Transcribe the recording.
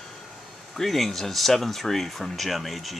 Greetings and 7-3 from Jim, AG.